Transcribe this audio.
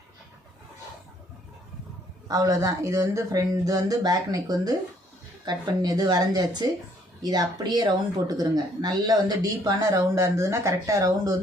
அவ்வளோதான். இது வந்து ஃப்ரண்ட், இது வந்து பேக் நெக் வந்து கட் பண்ணி இது வரைஞ்சாச்சு. இது அப்படியே ரவுண்ட் போட்டுக்கிறோங்க. நல்லா வந்து டீப்பான ரவுண்டாக இருந்ததுன்னா கரெக்டாக ரவுண்டு வந்து.